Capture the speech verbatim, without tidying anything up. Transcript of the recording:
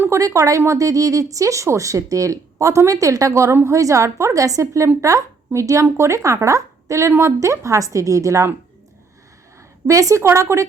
করে কড়াই মধ্যে দিয়ে দিচ্ছি সর্ষে তেল। প্রথমে তেলটা গরম হয়ে যাওয়ার পর গ্যাসের ফ্লেমটা মিডিয়াম করে কাঁকড়া তেলের মধ্যে ভাজতে দিয়ে দিলাম। বেশি কড়া করে।